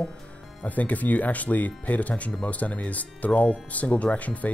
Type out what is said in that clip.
I think if you actually paid attention to most enemies, they're all single direction facing.